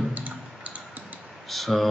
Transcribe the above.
So.